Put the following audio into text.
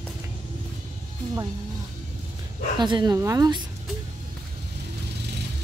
Bueno, entonces nos vamos.